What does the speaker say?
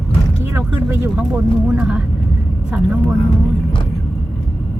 เมื่อกี้เราขึ้นไปอยู่ข้างบนนู้นนะคะ สันข้างบนนู้น